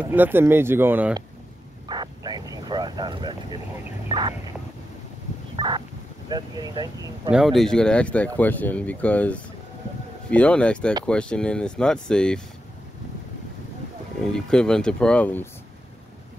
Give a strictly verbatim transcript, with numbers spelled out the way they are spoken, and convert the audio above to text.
Nothing major going on. nineteen Crosstown investigating. Nowadays, you gotta ask that question, because if you don't ask that question, then it's not safe, and you could run into problems.